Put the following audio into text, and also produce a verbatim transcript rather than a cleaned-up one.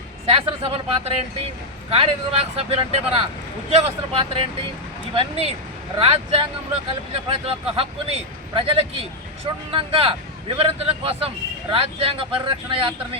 శాసనసభల పాత్ర ఏంటి, కార్యనిర్వాహక సభ్యులంటే మన ఉద్యోగస్తుల పాత్ర ఏంటి, ఇవన్నీ రాజ్యాంగంలో కల్పించిన ప్రతి ఒక్క హక్కుని ప్రజలకి క్షుణ్ణంగా వివరించడం కోసం రాజ్యాంగ పరిరక్షణ యాత్రని.